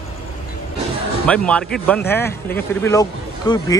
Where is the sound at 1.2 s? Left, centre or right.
Centre.